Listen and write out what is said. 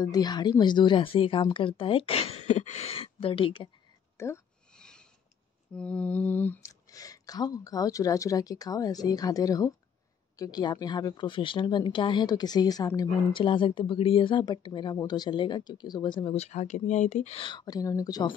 दिहाड़ी मजदूर ऐसे ही काम करता है। तो ठीक है, तो खाओ खाओ, चुरा चुरा के खाओ, ऐसे ही खाते रहो, क्योंकि आप यहाँ पे प्रोफेशनल बन के आए हैं तो किसी के सामने मुंह नहीं चला सकते बगड़ी जैसा। बट मेरा मुंह तो चलेगा, क्योंकि सुबह से मैं कुछ खा के नहीं आई थी और इन्होंने कुछ ऑफर।